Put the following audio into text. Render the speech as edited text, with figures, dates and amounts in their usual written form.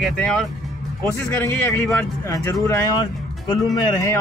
कहते हैं। और कोशिश करेंगे कि अगली बार ज़रूर आएँ और कुल्लू में रहें।